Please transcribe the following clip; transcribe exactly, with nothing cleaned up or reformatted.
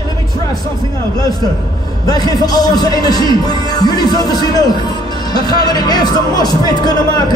Let me try something out. Luister. Wij geven al onze energie. Jullie zo te zien ook. Dan gaan we de eerste moshpit kunnen maken.